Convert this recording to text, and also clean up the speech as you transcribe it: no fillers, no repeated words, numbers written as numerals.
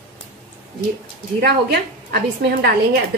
जीरा हो गया। अब इसमें हम डालेंगे अदरक।